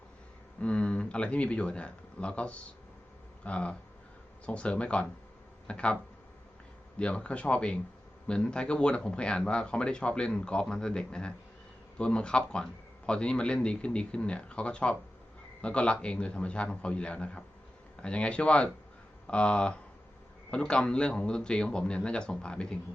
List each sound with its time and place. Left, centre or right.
0.6 s speech: centre
7.0 s speech: centre